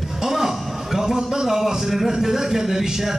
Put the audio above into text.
Ama kapatma davasını reddederken de bir şart.